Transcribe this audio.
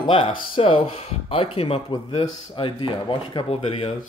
Last, so I came up with this idea. I watched a couple of videos.